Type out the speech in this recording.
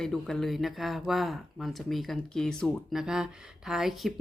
ดูกันเลยนะคะว่ามันจะมีกันกี่สูตรนะคะ ท้ายคลิป